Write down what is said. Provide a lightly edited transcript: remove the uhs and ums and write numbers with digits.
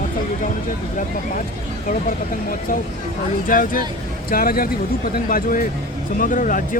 મહોત્સવ યોજાવાનો છે. ગુજરાતમાં 5 સ્થળો પર પતંગ મહોત્સવ યોજાયો છે. 4000થી વધુ પતંગબાજોએ સમગ્ર રાજ્ય.